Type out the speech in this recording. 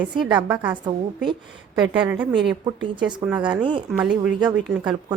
డబ్బా కాస్త ఊపి పెట్టారంటే మీరు ఎప్పుడు టీ చేసుకున్నా కానీ మళ్ళీ విడిగా వీటిని కలుపుకొని.